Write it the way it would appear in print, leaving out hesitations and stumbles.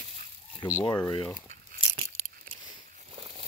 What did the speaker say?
Good boy, Rio.